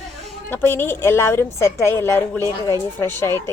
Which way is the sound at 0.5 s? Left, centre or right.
Left.